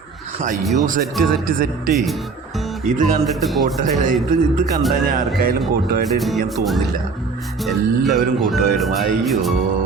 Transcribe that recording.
അയ്യോ, set set set. ഇത് കണ്ടിട്ട് കോട്ടുവായ, ഇത് കണ്ടാൽ ഞാൻ ആർക്കായാലും കോട്ടുവായിട്ട് ഇരിക്കാൻ തോന്നില്ല. എല്ലാവരും കോട്ടുവായിടും. അയ്യോ.